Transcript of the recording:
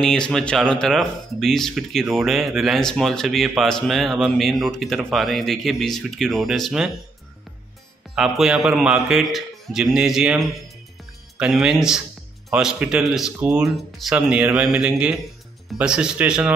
नहीं, इसमें चारों तरफ 20 फीट की रोड है। रिलायंस मॉल से भी ये पास में है। अब हम मेन रोड की तरफ आ रहे हैं। देखिए 20 फीट की रोड है। इसमें आपको यहाँ पर market, gymnasium, convenience, hospital, school सब नियर बाय मिलेंगे। Bus station.